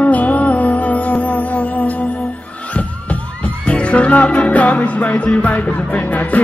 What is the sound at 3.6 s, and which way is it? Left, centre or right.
Music, left.